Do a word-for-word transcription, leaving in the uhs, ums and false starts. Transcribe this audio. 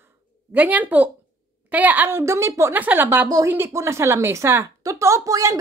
Ganyan po. Kaya ang dumi po nasa lababo, hindi po nasa lamesa. Totoo po yan.